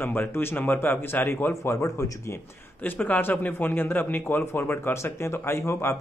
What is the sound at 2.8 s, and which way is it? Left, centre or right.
A man's voice, left.